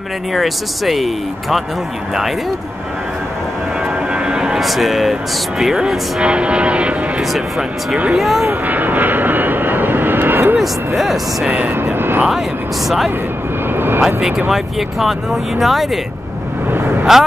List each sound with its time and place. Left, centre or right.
0.3 s speech: centre
4.1 s vehicle: centre
4.6 s speech: centre
7.3 s speech: centre
8.6 s vehicle: right
11.0 s speech: centre
11.7 s vehicle: right
12.3 s speech: centre
13.7 s aircraft: right
14.0 s speech: centre
17.1 s speech: centre